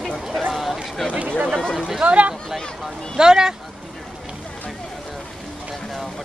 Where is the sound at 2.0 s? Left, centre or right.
Right.